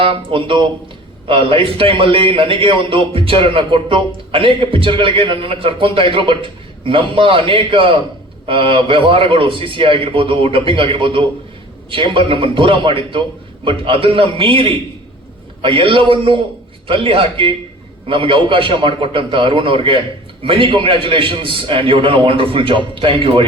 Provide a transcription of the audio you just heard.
ಒಂದು life time ಅಲ್ಲಿ ನನಗೆ ಒಂದು ಪಿಕ್ಚರ್ ಅನ್ನ ಕೊಟ್ಟು, ಅನೇಕ ಪಿಕ್ಚರ್ಗಳಿಗೆ ನನ್ನನ್ನು ಕರ್ಕೊಂತಾ ಇದ್ರು. ಬಟ್ ನಮ್ಮ ಅನೇಕ ವ್ಯವಹಾರಗಳು, ಸಿಸಿ ಆಗಿರ್ಬೋದು, ಡಬ್ಬಿಂಗ್ ಆಗಿರ್ಬೋದು, ಚೇಂಬರ್ ನಮ್ಮನ್ನು ದೂರ ಮಾಡಿತ್ತು. ಬಟ್ ಅದನ್ನ ಮೀರಿ ಆ ಎಲ್ಲವನ್ನೂ ತಳ್ಳಿ ಹಾಕಿ ನಮಗೆ ಅವಕಾಶ ಮಾಡಿಕೊಟ್ಟಂತ ಅರುಣ್ ಅವ್ರಿಗೆ many congratulations, and you done a wonderful job. Thank you very.